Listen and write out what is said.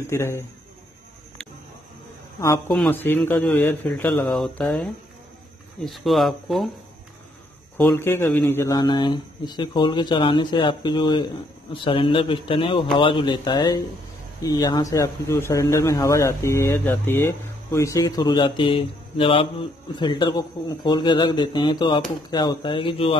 मिलती रहे। आपको मशीन का जो एयर फिल्टर लगा होता है इसको आपको खोल के कभी नहीं चलाना है। इसे खोल के चलाने से आपकी जो सिलेंडर पिस्टन है वो हवा जो लेता है, यहाँ से आपकी जो सिलेंडर में हवा जाती है, एयर जाती है, वो इसी के थ्रू जाती है। जब आप फिल्टर को खोल के रख देते हैं तो आपको क्या होता है कि जो।